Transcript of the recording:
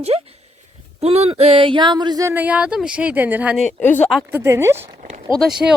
Bunun yağmur üzerine yağdı mı şey denir, hani özü aktı denir. O da şey.